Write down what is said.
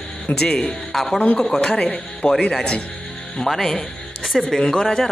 ଯେ ଆପଣଙ୍କ କଥାରେ ପରୀ ରାଜି, ମାନେ ସେ ବେଙ୍ଗରାଜା।